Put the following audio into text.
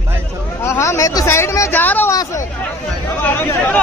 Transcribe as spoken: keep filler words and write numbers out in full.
हाँ हाँ मैं तो साइड में जा रहा हूँ वहाँ से।